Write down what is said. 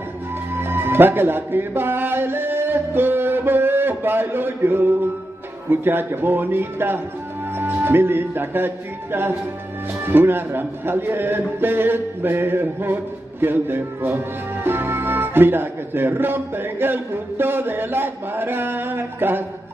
Pa' que la que baile como bailo yo. Muchacha bonita, mi linda cachita, una ram caliente es mejor que el de Fox. Mira que se rompen el gusto de las maracas.